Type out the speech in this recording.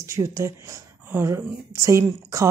होता है और सही खा।